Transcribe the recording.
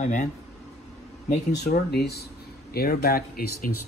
Hi man, making sure this airbag is